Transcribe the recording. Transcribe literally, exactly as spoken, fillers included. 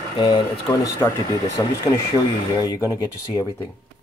And it's going to start to do this. I'm just gonna show you here. You're gonna get to see everything.